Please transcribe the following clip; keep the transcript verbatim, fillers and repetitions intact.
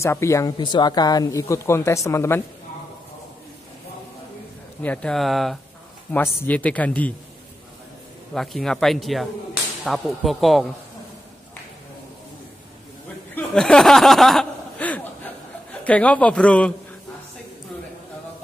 Sapi yang besok akan ikut kontes, teman-teman. Ini ada Mas Y T Gandhi. Lagi ngapain dia? Tapuk bokong. Kayak ngopo, bro?